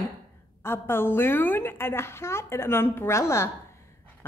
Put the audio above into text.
A balloon and a hat and an umbrella.